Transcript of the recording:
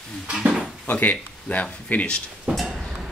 Okay, they're finished.